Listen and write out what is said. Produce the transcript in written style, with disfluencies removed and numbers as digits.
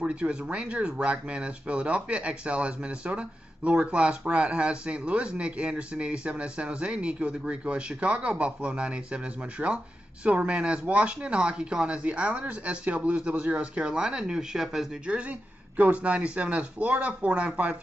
42 has the Rangers, Rackman has Philadelphia, XL has Minnesota, Lower Class Brat has St. Louis, Nick Anderson 87 has San Jose, Nico the Greco has Chicago, Buffalo 987 has Montreal, Silverman has Washington, HockeyCon has the Islanders, STL Blues 00 has Carolina, New Chef has New Jersey, Goats 97 has Florida, 4953